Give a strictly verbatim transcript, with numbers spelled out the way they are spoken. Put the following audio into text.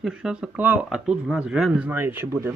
Що заклав, а тут в нас вже не знаю, чи буде.